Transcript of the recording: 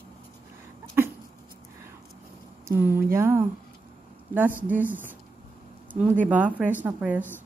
Yeah. That's this. Diba? Fresh na fresh.